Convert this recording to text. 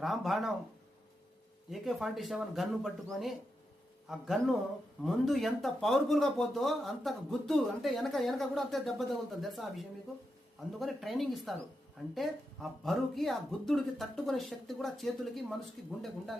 రాంబాణం AK-47 gun పట్టుకొని ఆ gun ముందు ఎంత పవర్ఫుల్గా పోతో అంత గుద్దు అంటే వెనక వెనక కూడా అంతే దెబ్బ తగులుతుంది, తెలుసా ఆ విషయం మీకు? అందుకని ట్రైనింగ్ ఇస్తారు. అంటే ఆ బరువుకి ఆ గుద్దుడికి తట్టుకునే శక్తి కూడా చేతులకి మనసుకి గుండె ఉండాలి.